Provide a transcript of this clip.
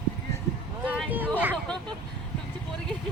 तुमची पोरगी.